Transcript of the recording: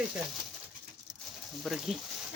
बरं घे.